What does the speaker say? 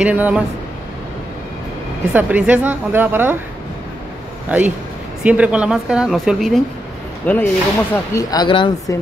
Miren nada más. Esa princesa, ¿dónde va parada? Ahí. Siempre con la máscara, no se olviden. Bueno, ya llegamos aquí a Gran Central.